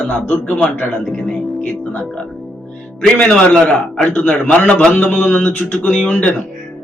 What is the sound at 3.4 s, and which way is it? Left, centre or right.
Speech, left.